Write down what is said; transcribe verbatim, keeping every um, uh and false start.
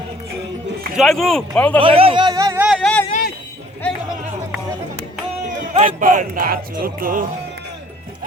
জয় গুরু বাবুদা, জয় গুরু। একবার নাচো তো।